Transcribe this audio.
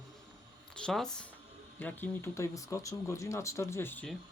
Czas, jaki mi tutaj wyskoczył, godzina 40.